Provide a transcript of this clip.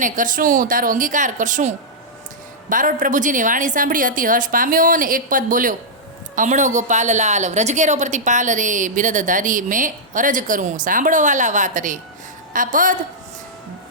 કરશું, તારો અંગીકાર કરશું. બારોટ પ્રભુજીની વાણી સાંભળી અતિ હર્ષ પામ્યો અને એક પદ બોલ્યો. અમણો ગોપાલ લાલ વ્રજગેરો પ્રતિપાલ રે, બિરદ ધારી મેં અરજ કરું, સાંભળો વાલા વાત રે. આ પદ.